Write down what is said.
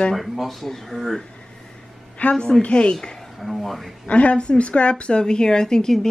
My muscles hurt. Have some cake. I don't want any cake. I have some scraps over here. I think you'd be